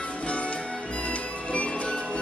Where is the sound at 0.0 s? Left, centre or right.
Left.